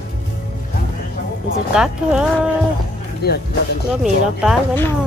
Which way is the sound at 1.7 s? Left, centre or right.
Centre.